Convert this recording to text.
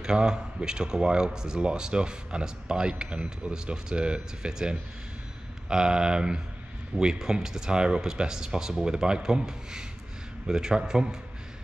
Car, which took a while because there's a lot of stuff and a bike and other stuff to fit in. We pumped the tyre up as best as possible with a bike pump, with a track pump.